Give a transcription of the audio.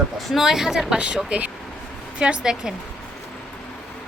9500। Okay viewers দেখেন।